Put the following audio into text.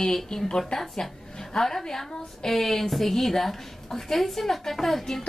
Importancia. Ahora veamos enseguida, pues, qué dicen las cartas del quinto.